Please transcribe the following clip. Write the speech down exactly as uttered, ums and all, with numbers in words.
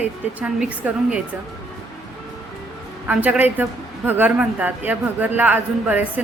ते छान मिक्स करून घ्यायचं. आमच्याकडे इथं भगर म्हणतात. या भगरला अजून बरेचसे.